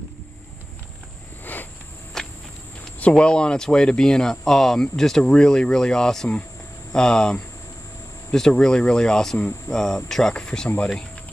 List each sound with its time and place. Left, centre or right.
1.4 s cricket: left
2.2 s walk: centre
3.2 s speech: centre